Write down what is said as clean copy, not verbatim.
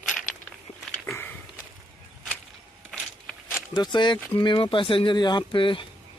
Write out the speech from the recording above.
दोस्तों एक memo passenger यहाँ पे।